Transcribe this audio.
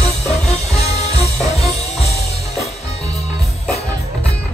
(no speech)